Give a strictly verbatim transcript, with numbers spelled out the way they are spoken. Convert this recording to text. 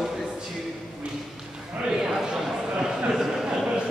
It's too weak.